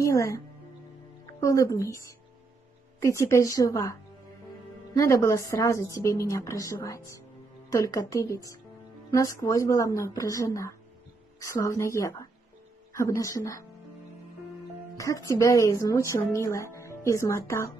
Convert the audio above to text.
Милая, улыбнись, ты теперь жива. Надо было сразу тебе меня проживать. Только ты ведь насквозь была мной прожжена, словно Ева обнажена. Как тебя я измучил, милая, измотал.